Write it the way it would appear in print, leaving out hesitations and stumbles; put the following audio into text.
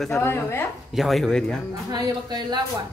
¿Ya va a llover? Ya va a llover, ya. Ajá, ya va a caer el agua.